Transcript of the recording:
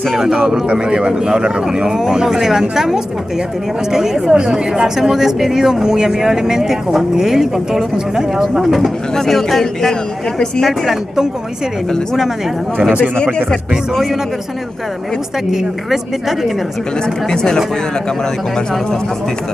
Se ha levantado abruptamente y abandonado la reunión con Nos levantamos porque ya teníamos que ir. Nos hemos despedido muy amigablemente con él y con todos los funcionarios. No ha habido tal plantón, como dice, de ninguna manera. ¿No? O sea, no ha sido una falta de respeto. Soy una persona educada, me gusta que respetar y que me respeten. Alcaldesa, ¿qué piensa del apoyo de la Cámara de Comercio a los transportistas?